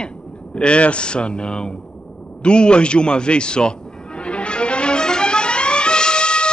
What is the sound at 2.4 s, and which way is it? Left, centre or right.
Music, left.